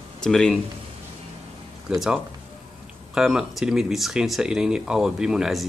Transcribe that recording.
تمرين 3. قام تلميذ بتسخين سائلين A و B منعزلين.